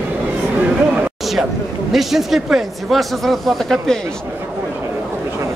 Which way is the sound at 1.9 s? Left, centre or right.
Centre.